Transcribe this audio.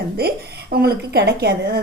வந்து உங்களுக்கு கிடைக்காது.